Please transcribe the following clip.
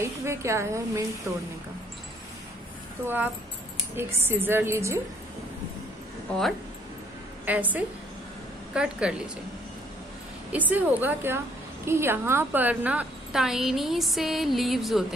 Right way क्या है mint तोड़ने का, तो आप एक सीजर लीजिए और ऐसे कट कर लीजिए। इससे होगा क्या कि यहाँ पर ना टाइनी से लीव्स होते।